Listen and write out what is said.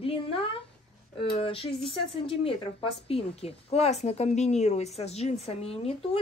Длина 60 сантиметров по спинке. Классно комбинируется с джинсами и не только.